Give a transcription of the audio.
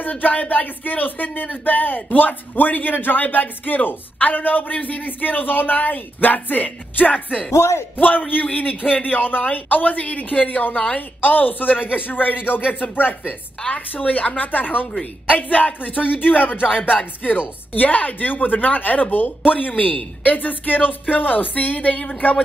There's a giant bag of Skittles hidden in his bed. What? Where'd he get a giant bag of Skittles? I don't know, but he was eating Skittles all night. That's it. Jackson! What? Why were you eating candy all night? I wasn't eating candy all night. Oh, so then I guess you're ready to go get some breakfast. Actually, I'm not that hungry. Exactly, so you do have a giant bag of Skittles. Yeah, I do, but they're not edible. What do you mean? It's a Skittles pillow. See, they even come with